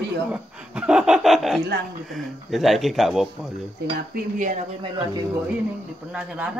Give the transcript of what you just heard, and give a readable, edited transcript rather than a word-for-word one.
Iya. Hilang lipene. Ya saiki gak apa-apa ya. Sing apik mbiyen aku melu adik mbok ini lipena sing larang.